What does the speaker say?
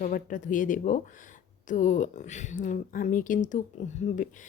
কভারটা ধুয়ে দেব। তো আমি কিন্তু।